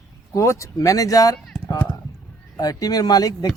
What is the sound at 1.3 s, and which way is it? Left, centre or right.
Speech, centre.